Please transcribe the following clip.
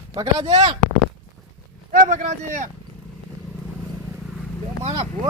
બકરાજી, એ બકરાજી, લે મારા ભૂ.